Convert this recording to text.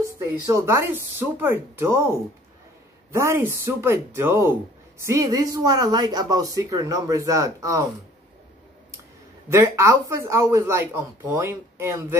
Stage. So that is super dope. That is super dope. See, this is what I like about Secret Number, is that their outfits always like on point, and